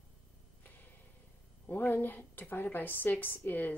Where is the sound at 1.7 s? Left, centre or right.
Left.